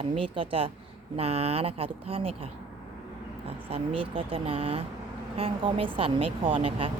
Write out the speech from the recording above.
มีดก็จะหนานะคะ ทุกท่านเนี่ยค่ะ สันมีดก็จะหนาข้างก็ไม่สั่นไม่คลอนนะคะ